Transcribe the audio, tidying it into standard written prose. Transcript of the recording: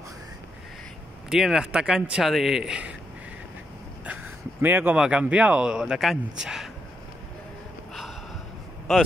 Tienen hasta cancha de... Mira cómo ha cambiado la cancha. Oh,